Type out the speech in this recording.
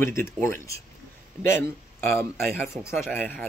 Really did orange. And then I had from Crush, I had.